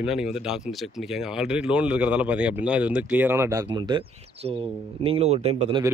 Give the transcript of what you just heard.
நீங்கள் வந்து document check பண்ணிக்கோங்க. ஆல்ரெடி லோனில் இருக்கிறதால பார்த்தீங்க அப்படின்னா இது வந்து கிளியரான டாக்குமெண்ட்டு. ஸோ நீங்களும் ஒரு டைம் பார்த்தீங்கன்னா.